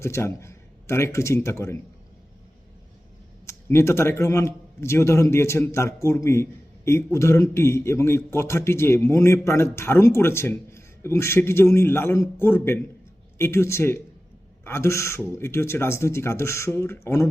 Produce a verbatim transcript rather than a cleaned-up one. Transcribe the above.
চান, তারা একটু চিন্তা করেন। নেতা তারেক রহমান যে উদাহরণ দিয়েছেন, তার কর্মী এই উদাহরণটি এবং এই কথাটি যে মনে প্রাণে ধারণ করেছেন এবং সেটি যে উনি লালন করবেন, এটি হচ্ছে আদর্শ, এটি হচ্ছে রাজনৈতিক আদর্শর অনন্য।